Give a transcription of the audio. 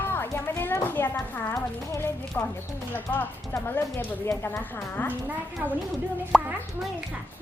ยังไม่ได้เริ่มเรียนนะคะ วันนี้ให้เล่นไปก่อนเดี๋ยวพรุ่งนี้เราก็จะมาเริ่มเรียนบทเรียนกันนะคะ ได้ค่ะ วันนี้หนูดื้อไหมคะ ไม่ค่ะ